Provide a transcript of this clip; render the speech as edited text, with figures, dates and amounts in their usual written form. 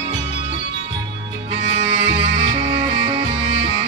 (no speech)